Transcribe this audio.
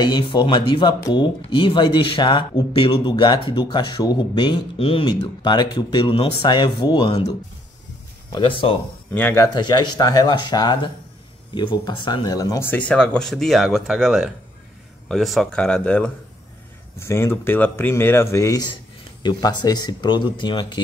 Em forma de vapor e vai deixar o pelo do gato e do cachorro bem úmido para que o pelo não saia voando. Olha só, minha gata já está relaxada e eu vou passar nela. Não sei se ela gosta de água, tá, galera? Olha só a cara dela. Vendo pela primeira vez eu passei esse produtinho aqui.